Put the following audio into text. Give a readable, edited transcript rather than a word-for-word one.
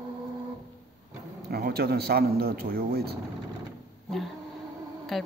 然后校正砂轮的左右位置。 Nah.